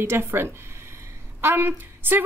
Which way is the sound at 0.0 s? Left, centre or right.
Right.